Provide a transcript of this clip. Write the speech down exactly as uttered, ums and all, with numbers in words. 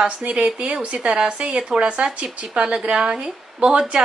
चाशनी रहती है उसी तरह से ये थोड़ा सा चिपचिपा लग रहा है। बहुत ज़्यादा।